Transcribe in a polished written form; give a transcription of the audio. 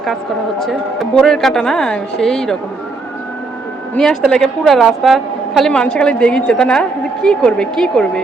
কাজ করা হচ্ছে। বোরের কাটা না, সেই রকম নিয়ে আসতে লাগে পুরো রাস্তা খালি মানুষ খালি দেখিচ্ছে, তা না যে কি করবে কি করবে।